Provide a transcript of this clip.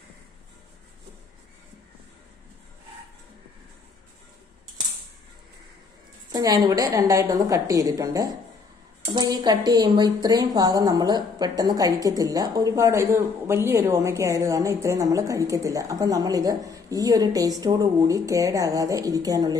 അപ്പം ഞാനിവിടെ രണ്ടായിട്ടൊന്ന് കട്ട് ചെയ്തിട്ടുണ്ട്. അപ്പോൾ ഈ കട്ട് ചെയ്യുമ്പോൾ ഇത്രയും ഭാഗം നമ്മൾ പെട്ടെന്ന് കഴിക്കത്തില്ല. ഒരുപാട് ഇത് വലിയൊരു ഓമയ്ക്കായത് കാരണം ഇത്രയും നമ്മൾ കഴിക്കത്തില്ല. അപ്പം നമ്മളിത് ഈ ഒരു ടേസ്റ്റോടു കൂടി കേടാകാതെ ഇരിക്കാനുള്ള